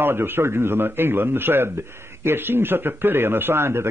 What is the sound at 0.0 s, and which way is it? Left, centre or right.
A man's voice, right.